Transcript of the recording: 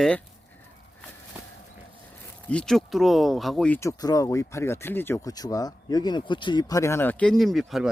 이쪽 들어가고 이쪽 들어가고 이파리가 틀리죠. 고추가. 여기는 고추 이파리 하나가 깻잎 이파리와.